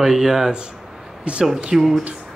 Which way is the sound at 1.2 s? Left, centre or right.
Right.